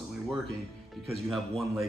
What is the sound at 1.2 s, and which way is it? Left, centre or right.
Speech, centre.